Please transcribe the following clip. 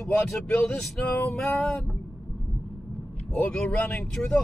Want to build a snowman or go running through the